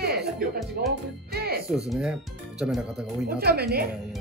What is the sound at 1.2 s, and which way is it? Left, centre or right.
Music, right.